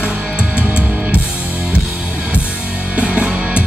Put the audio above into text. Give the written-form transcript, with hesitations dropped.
(no speech)